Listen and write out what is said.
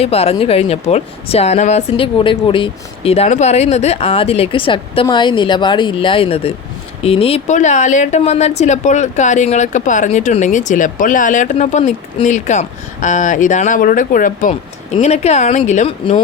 പറഞ്ഞു കഴിഞ്ഞപ്പോൾ ഷാനവാസിന്റെ കൂടെ കൂടി. ഇതാണ് പറയുന്നത് ആദിലേക്ക് ശക്തമായ നിലപാട് ഇല്ല എന്നത്. ഇനിയിപ്പോൾ ലാലേട്ടൻ വന്നാൽ ചിലപ്പോൾ കാര്യങ്ങളൊക്കെ പറഞ്ഞിട്ടുണ്ടെങ്കിൽ ചിലപ്പോൾ ലാലേട്ടനൊപ്പം നിൽക്കാം. ഇതാണ് അവളുടെ കുഴപ്പം. ഇങ്ങനെയൊക്കെ ആണെങ്കിലും.